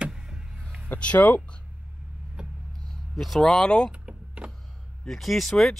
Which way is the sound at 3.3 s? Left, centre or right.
Centre.